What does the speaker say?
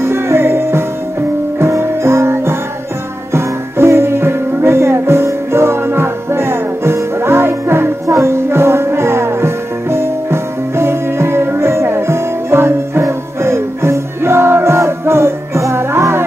Kitty Ricketts, you're not there, but I can touch your hair. Kitty Ricketts, 1, 2, 3, you're a ghost, but I